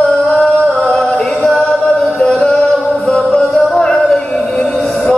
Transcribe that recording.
إذا ما ابتلاه فقدر عليه رزقه.